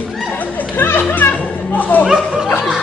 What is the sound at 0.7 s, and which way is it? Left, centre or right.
Speech, left.